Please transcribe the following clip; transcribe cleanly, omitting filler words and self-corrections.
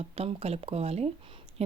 మొత్తం కలుపుకోవాలి.